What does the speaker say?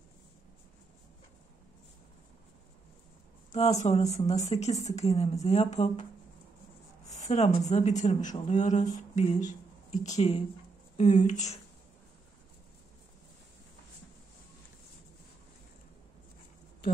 Daha sonrasında 8 sık iğnemizi yapıp sıramızı bitirmiş oluyoruz. 1, 2, 3,